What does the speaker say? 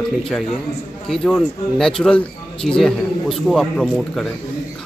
रखनी चाहिए कि जो नेचुरल चीज़ें हैं उसको आप प्रमोट करें।